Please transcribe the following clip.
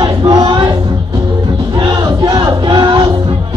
Boys, girls, girls, girls.